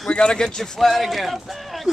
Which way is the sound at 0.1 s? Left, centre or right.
Centre.